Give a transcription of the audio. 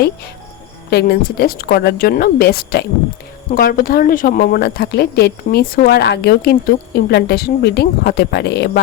Pregnancy test করার জন্য best time. গর্ভধারণের সম্ভাবনা থাকলে ডেট মিস হওয়ার আগেও কিন্তু ইমপ্লান্টেশন ব্লিডিং হতে পারে।